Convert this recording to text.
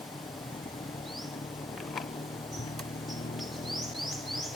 (no speech)